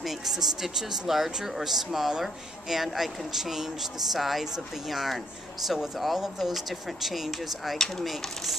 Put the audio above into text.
Makes the stitches larger or smaller, and I can change the size of the yarn. So with all of those different changes, I can make